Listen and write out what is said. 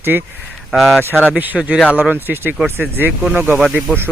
সারা বিশ্ব জুড়ে আলোড়ন সৃষ্টি করছে। যে কোনো গবাদি পশু।